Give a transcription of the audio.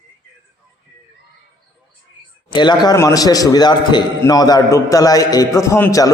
এলাকার মানুষের সুবিধার্থে নওদার ডুবতলায় এই প্রথম চালু।